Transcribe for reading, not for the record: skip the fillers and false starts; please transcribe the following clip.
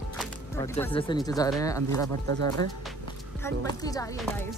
और जैसे जैसे नीचे जा रहे हैं अंधेरा बढ़ता जा रहा है, ठंड बढ़ती जा रही है गाइस।